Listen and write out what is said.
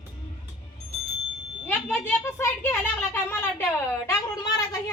एक म्हणजे एकच साईड घ्यायला लागला काय मला डांगरून मारायचा.